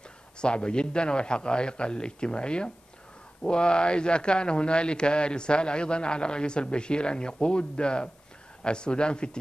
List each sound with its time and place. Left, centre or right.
0.4 s speech: left